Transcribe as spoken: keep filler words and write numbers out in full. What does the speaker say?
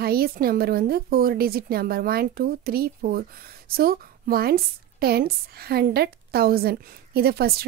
Highest number வந்து four digit number one two three four. So ones, tens, hundred, thousand. இதை first.